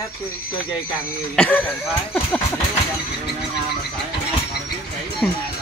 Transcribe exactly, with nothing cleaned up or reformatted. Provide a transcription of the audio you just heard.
Cơ dây càng nhiều nhà nước càng phái. Nếu trăm triệu ngân hàng mình phải.